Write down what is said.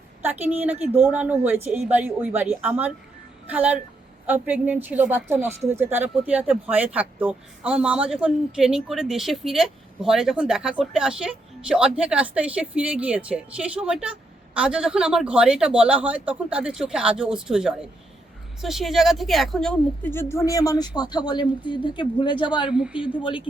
তাকে নিয়ে নাকি দৌড়ানো হয়েছে এই বাড়ি ওই বাড়ি। আমার খালার প্রেগনেন্ট ছিল, বাচ্চা নষ্ট হয়েছে, তারা প্রতি রাতে ভয়ে থাকতো। আমার মামা যখন ট্রেনিং করে দেশে ফিরে ঘরে যখন দেখা করতে আসে, সে অর্ধেক রাস্তায় এসে ফিরে গিয়েছে। সেই সময়টা আজও যখন আমার ঘরে এটা বলা হয় তখন তাদের চোখে আজও অশ্রু ঝরে। সো সেই জায়গা থেকে এখন যখন মুক্তিযুদ্ধ নিয়ে মানুষ কথা বলে, মুক্তিযোদ্ধাকে ভুলে যাওয়া আর মুক্তিযুদ্ধ বলে।